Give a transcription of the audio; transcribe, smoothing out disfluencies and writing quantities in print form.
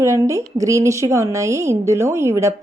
చూడండి, గ్రీనిష్గా ఉన్నాయి. ఇందులో ఈవిడ.